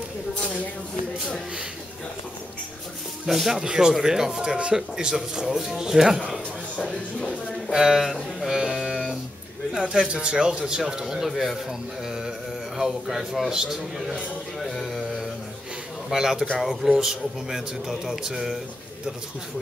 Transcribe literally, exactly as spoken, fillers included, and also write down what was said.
Nou, inderdaad, een groot Het eerste wat ik kan werk. vertellen is dat het groot is. Ja. En uh, nou, het heeft hetzelfde, hetzelfde onderwerp van uh, uh, hou elkaar vast. Uh, maar laat elkaar ook los op momenten dat, dat, uh, dat het goed voor